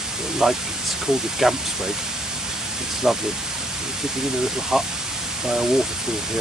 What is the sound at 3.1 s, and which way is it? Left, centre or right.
Speech, centre.